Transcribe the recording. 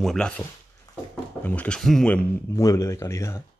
Mueblazo. Vemos que es un buen mueble de calidad.